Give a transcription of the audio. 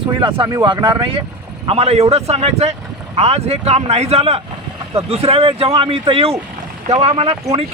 होईल असं आम्ही वागणार नाही आहे. आम्हाला एवढंच सांगायचं आहे, आज हे काम नाही झालं तर दुसऱ्या वेळेस जेव्हा आम्ही इथं येऊ तेव्हा आम्हाला कोणी.